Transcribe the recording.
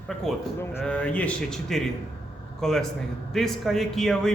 Так от, є ще 4 колесних диска, які я